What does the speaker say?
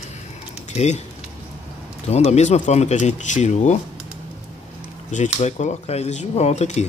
Ok? Então, da mesma forma que a gente tirou, a gente vai colocar eles de volta aqui.